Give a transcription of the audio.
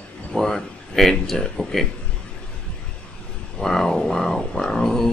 One and okay. Wow, wow, wow.